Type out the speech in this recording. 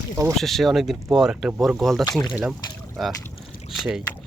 অবশেষে অনেকদিন পর একটা বড় গলদা চিংড়ি পেলাম। সেই।